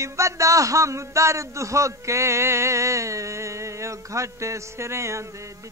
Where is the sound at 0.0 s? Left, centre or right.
Right.